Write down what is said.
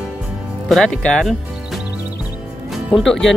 Perhatikan, untuk